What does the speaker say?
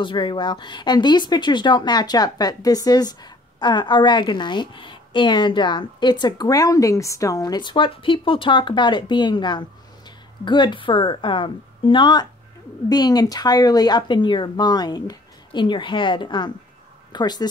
Very well. And these pictures don't match up, but this is aragonite, and it's a grounding stone. It's what people talk about it being good for not being entirely up in your mind, in your head. Of course,